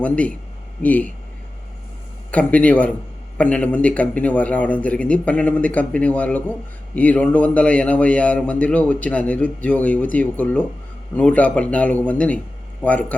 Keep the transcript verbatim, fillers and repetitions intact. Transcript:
మంది ఈ కంపెనీ వారు, పన్నెండు మంది కంపెనీ వారు రావడం జరిగింది. పన్నెండు మంది కంపెనీ వాళ్ళకు ఈ రెండు వందల ఎనభై ఆరు మందిలో వచ్చిన నిరుద్యోగ యువతి యువకుల్లో నూట పద్నాలుగు మందిని వారు.